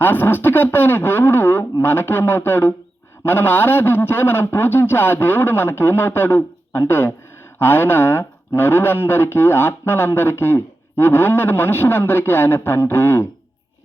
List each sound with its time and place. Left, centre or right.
0.0 s speech: left